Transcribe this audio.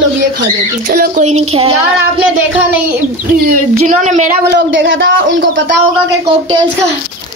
लोग ये खा जाते हैं। चलो कोई नहीं, खैर। यार आपने देखा नहीं, जिन्होंने मेरा व्लॉग देखा था उनको पता होगा कि कॉकटेल्स का।